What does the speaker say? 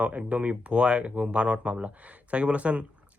একদমই ভুয়া এবং বানোয়াট মামলা। সাকিব আল হাসান।